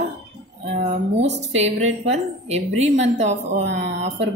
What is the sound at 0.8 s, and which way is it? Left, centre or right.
A woman's voice, right.